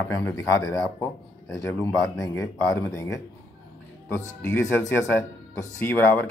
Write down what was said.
पे हमने दिखा दे रहा है आपको, HW बाद में देंगे। तो डिग्री सेल्सियस है तो C बराबर।